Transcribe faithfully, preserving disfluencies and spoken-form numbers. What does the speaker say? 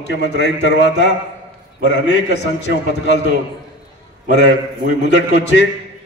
ముఖ్యమంత్రి అయిన తర్వాత మరి అనేక సంక్షేమ పథకాలతో మరి ముందటికొచ్చి.